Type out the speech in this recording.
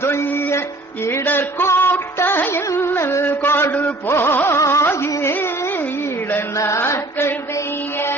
தொய்ய இடர் கூட்ட இன்னல் கொடு போயி இள நாட்கள். வெய்ய.